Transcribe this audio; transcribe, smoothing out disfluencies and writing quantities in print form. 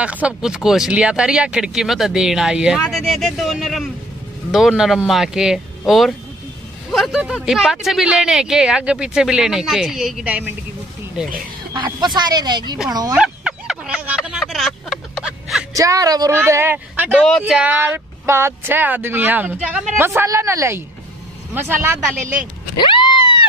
सब कुछ कोस लिया था, या खिड़की में तो then I है। माँ दे दे दो नरम, दो नरम माँ के। और ये पाछे भी लेने के, आगे पीछे भी लेने के। चाहिए कि डायमंड की गुट्टी। हाथ पसारे रहेगी भणो है। चार अमरूद है, 2 4 5 6 आदमी हम। मसाला ना लाई, मसाला आधा ले ले।